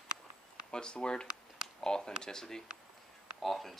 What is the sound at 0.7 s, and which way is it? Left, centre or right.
Speech, left.